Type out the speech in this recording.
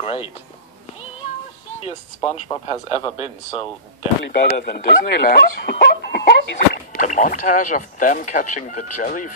Great. SpongeBob has ever been, so definitely better than Disneyland. The montage of them catching the jelly.